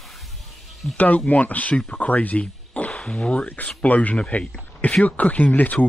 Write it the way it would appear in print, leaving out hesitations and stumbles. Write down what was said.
You don't want a super crazy explosion of heat. If you're cooking little